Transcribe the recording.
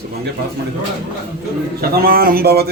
ಹಂಗೆ ಪಾಸ್ ಮಾಡಿ. ಶತಮಾನಂ ಭವತಿ.